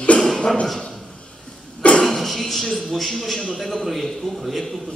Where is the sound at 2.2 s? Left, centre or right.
Centre.